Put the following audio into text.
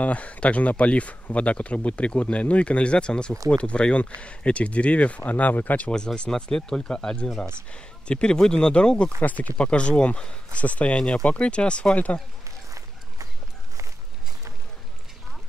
Также на полив вода, которая будет пригодная. Ну и канализация у нас выходит вот в район этих деревьев. Она выкачивалась за 18 лет только один раз. Теперь выйду на дорогу, как раз таки покажу вам состояние покрытия асфальта.